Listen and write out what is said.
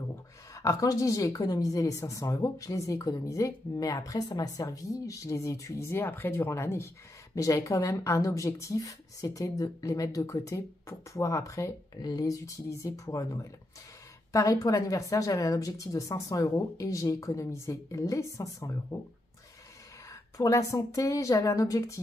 Alors quand je dis j'ai économisé les 500 euros, je les ai économisés, mais après ça m'a servi, je les ai utilisés après durant l'année. Mais j'avais quand même un objectif, c'était de les mettre de côté pour pouvoir après les utiliser pour Noël. Pareil pour l'anniversaire, j'avais un objectif de 500 euros et j'ai économisé les 500 euros. Pour la santé, j'avais un objectif.